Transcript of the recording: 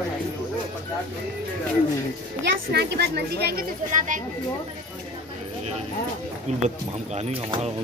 या स्नान के बाद मंदिर जाएंगे तो झोला बैग। हम कहानी हमारा।